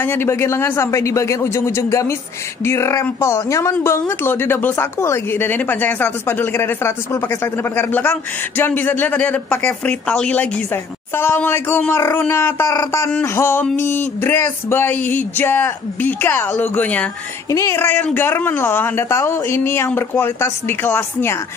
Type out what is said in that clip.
Hanya di bagian lengan sampai di bagian ujung-ujung gamis dirempel. Nyaman banget loh, dia double saku lagi. Dan ini panjangnya 140, lingkaran 110, pakai slide depan karet belakang. Dan bisa dilihat tadi ada pakai free tali lagi sayang. Assalamualaikum Maruna Tartan Homey Dress by Hijabika logonya. Ini Ryan Garment loh, Anda tahu ini yang berkualitas di kelasnya.